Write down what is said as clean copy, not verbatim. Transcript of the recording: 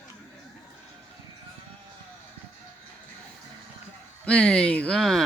에이구.